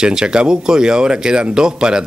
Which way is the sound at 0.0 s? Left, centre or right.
Centre.